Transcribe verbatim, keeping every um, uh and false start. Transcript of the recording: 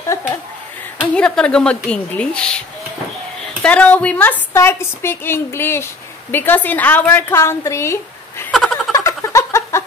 Ang hirap talaga mag-English. Pero we must start speak English because in our country,